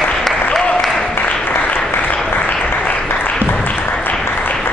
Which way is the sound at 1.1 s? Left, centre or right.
Left.